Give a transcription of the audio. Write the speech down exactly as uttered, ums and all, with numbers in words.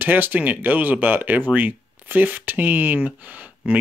Testing, it goes about every fifteen